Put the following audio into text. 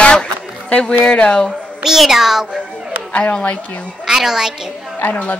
Say weirdo. Weirdo. I don't like you. I don't like you. I don't love.